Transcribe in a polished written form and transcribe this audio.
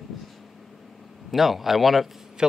No, I want to fill.